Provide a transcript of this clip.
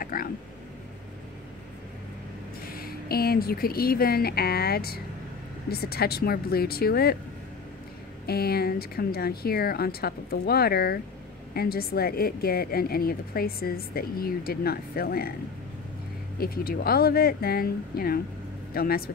Background. And you could even add just a touch more blue to it and come down here on top of the water and just let it get in any of the places that you did not fill in. If you do all of it, then, you know, don't mess with